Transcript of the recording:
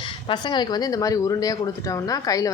பசங்களுக்கு வந்து இந்த மாதிரி உருண்டையாக கொடுத்துட்டோம்னா கையில்.